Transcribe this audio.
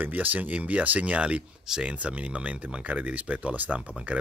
Invia segnali senza minimamente mancare di rispetto alla stampa, mancherebbe.